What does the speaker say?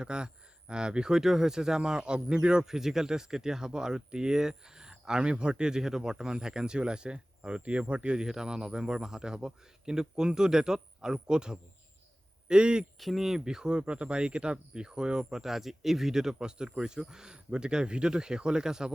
থকা বিষয়টোৱে হৈছে যে আমাৰ অগ্নিবীৰৰ ফিজিকেল টেষ্ট কেতিয়া হ'ব আৰু TA army ভৰ্তিৰ যিহেতু বৰ্তমান ভেকেঞ্চি ওলাইছে আৰু TA ভৰ্তিও যিহেতু আমাৰ নৱেম্বৰ মাহতে হ'ব, কিন্তু কোনটো ডেটত আৰু ক'ত হ'ব, এইখিনি বিষয়ৰ ওপৰতে বা এইকেইটা বিষয়ৰ ওপৰতে আজি এই ভিডিঅ'টো প্ৰস্তুত কৰিছোঁ। গতিকে ভিডিঅ'টো শেষলৈকে চাব।